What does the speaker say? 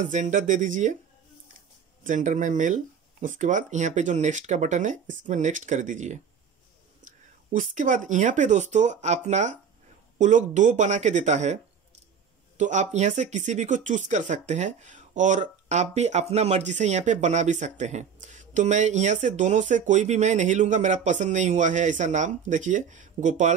Gender दे दीजिए, gender में mail. उसके बाद यहाँ पे जो नेक्स्ट का बटन है इसमें नेक्स्ट कर दीजिए। उसके बाद यहाँ पे दोस्तों अपना वो लोग दो बना के देता है, तो आप यहाँ से किसी भी को चूज कर सकते हैं और आप भी अपना मर्जी से यहाँ पे बना भी सकते हैं। तो मैं यहाँ से दोनों से कोई भी मैं नहीं लूँगा, मेरा पसंद नहीं हुआ है ऐसा नाम। देखिए गोपाल।